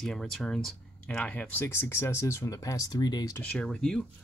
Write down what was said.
Returns, and I have 6 successes from the past 3 days to share with you.